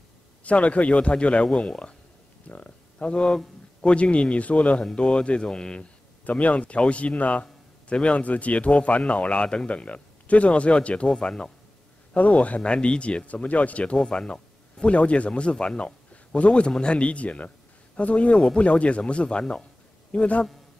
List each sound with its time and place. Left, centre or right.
0.4 s speech: left
2.4 s speech: left
6.2 s speech: left
12.1 s speech: left
13.9 s a man's voice: centre